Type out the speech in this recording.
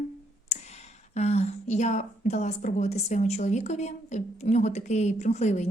Я дала спробувати своєму чоловікові. У нього такий примхливий.